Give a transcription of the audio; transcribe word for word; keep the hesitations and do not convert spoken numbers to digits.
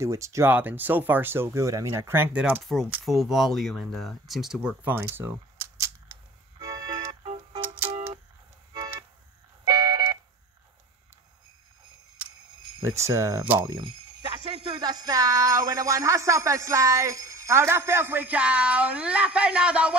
Do its job, and so far so good. I mean, I cranked it up full, full volume, and uh, it seems to work fine, so. Let's uh, volume. Dashing through the snow in a one-horse open sleigh. Out the fields we go, laughing all the way.